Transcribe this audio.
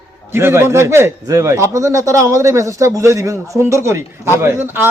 কি করে মনে থাকবে? জি ভাই। আপনাদের নেতারা আমাদের এই মেসেজটা বুঝাই দিবেন সুন্দর করি। আপনি।